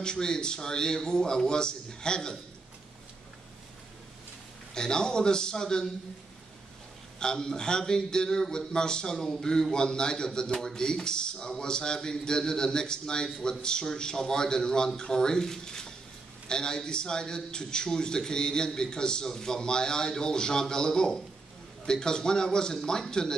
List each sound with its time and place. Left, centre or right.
0.0 s a man's voice: centre
4.7 s a man's voice: centre
7.2 s a man's voice: centre